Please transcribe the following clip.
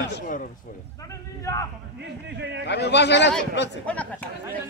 Uważaj, lecą, plecy.